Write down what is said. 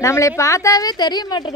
நம்மளை பார்த்தாவே தெரிய மாட்டேங்குது.